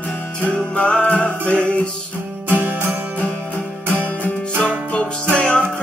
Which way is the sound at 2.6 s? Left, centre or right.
Right.